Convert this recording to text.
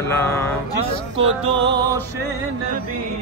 जिसको दोष नबी।